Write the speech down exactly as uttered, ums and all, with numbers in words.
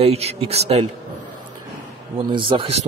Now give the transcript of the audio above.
H X L. Вони з захистом.